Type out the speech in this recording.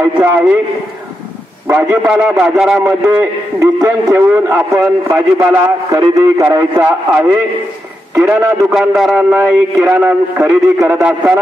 आहे. भाजीपाला बाजारामध्ये डिस्टन्स ठेवून आपण भाजीपाला खरेदी करायचा आहे. किराणा दुकानदारांनाही किराणा खरेदी करत असताना.